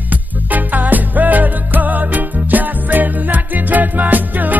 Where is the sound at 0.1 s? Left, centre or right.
Right.